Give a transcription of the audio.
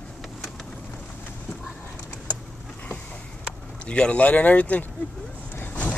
You got a lighter and everything? Mm-hmm.